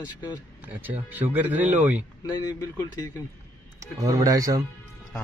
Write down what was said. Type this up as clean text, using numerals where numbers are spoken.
शुक्र। अच्छा, शुगर तो नहीं लो हुई? नहीं, बिल्कुल ठीक है। और बड़ाई साहब?